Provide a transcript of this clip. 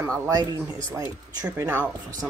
My lighting is like tripping out for some